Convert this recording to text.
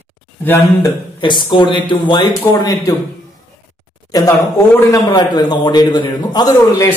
രണ്ട് X കോർഡിനേറ്റും Y കോർഡിനേറ്റും എന്താണ് odd number ആയിട്ട് വരുന്ന ഓർഡേഡ് പെയർ എഴുതുന്നു. അതൊരു റിലേഷൻ.